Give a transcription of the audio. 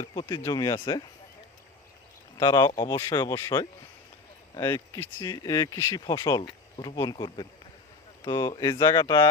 পতিত জমি আছে তারা অবশ্যই অবশ্যই এই কৃষি ফসল রোপণ করবেন। তো এই জায়গাটা।